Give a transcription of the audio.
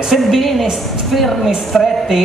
Sebbene ferme, strette.